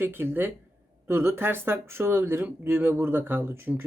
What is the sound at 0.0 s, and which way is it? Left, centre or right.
Speech, right.